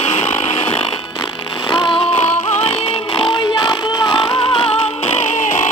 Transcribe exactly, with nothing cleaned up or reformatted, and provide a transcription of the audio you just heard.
Ajmo jablane.